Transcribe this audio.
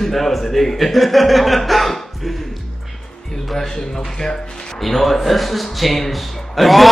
That was a nigga. He was bad shit, no cap. You know what? Let's just change.